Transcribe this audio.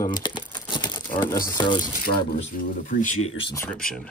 And aren't necessarily subscribers, we would appreciate your subscription.